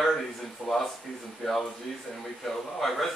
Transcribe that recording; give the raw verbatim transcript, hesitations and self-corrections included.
In philosophies and theologies, and we go, oh, I resonate.